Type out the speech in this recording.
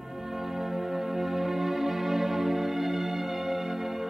(no speech)